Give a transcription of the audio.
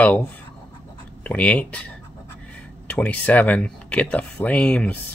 12, 28, 27. Get the Flames.